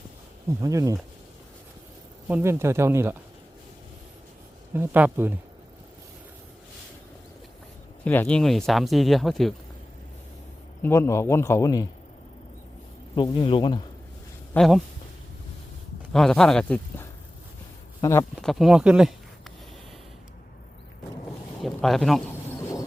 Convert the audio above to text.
นี่มันอยู่นี่ วนเวียนแถวๆนี้แหละ ในป่าปืนนี่ ที่แรกยิงกันนี่สามสี่เดียวก็ถือ มันวนออกวนเขาวนนี่ ลูกนี่ลูกมันนะ ไปผม เอาสะพานอากาศจิต นั่นครับกลับหัวขึ้นเลย เก็บไปครับพี่น้อง